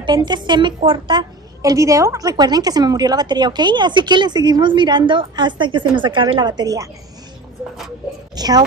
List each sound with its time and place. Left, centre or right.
0.0 s a woman's voice: centre
8.4 s a woman's voice: centre